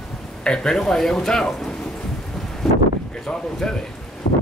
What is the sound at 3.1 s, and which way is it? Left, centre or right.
Speech, centre.